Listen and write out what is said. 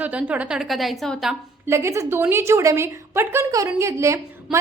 होतं आणि थोडा तडका द्यायचा होता. लगेचच दोन्ही चिवडे मी पटकन करून घेतले.